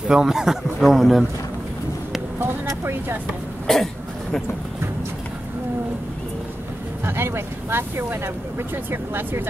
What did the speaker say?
Filming him. Holding that for you, Justin. Anyway, last year when Richard's here from last year's.